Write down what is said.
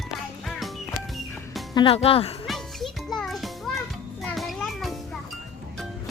แล้วเราก็ ไม่คิดเลยว่างานแรกมันจะ